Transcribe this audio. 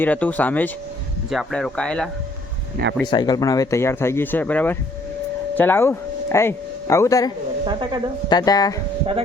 હતું સામે જ, જે આપણે રોકાયેલા. અને આપણી સાયકલ પણ હવે તૈયાર થઈ ગઈ છે, બરાબર. ચાલ આવું, એ આવું તારે. તાતા. તાતા.